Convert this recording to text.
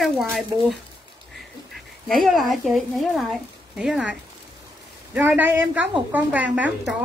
Ra ngoài bùa. Nhảy vô lại chị, nhảy vô lại, nhảy vô lại. Rồi đây em có một con vàng bán. Trời.